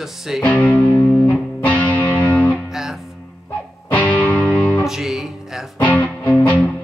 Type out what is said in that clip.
C, F, G, F.